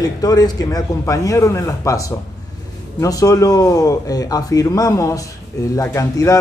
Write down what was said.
Electores que me acompañaron en las PASO. No solo afirmamos la cantidad.